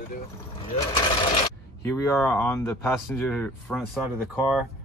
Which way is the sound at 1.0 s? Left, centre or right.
Centre.